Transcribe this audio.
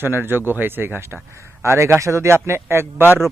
যোগ্য হয়েছে এই ঘাসটা। আর এই ঘাসটা যদি আপনি একবার